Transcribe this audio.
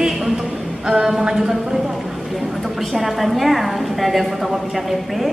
Untuk mengajukan KUR itu apa? Ya, untuk persyaratannya kita ada fotokopi KTP.